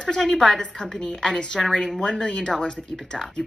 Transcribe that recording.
Pretend you buy this company and it's generating $1 million of EBITDA. You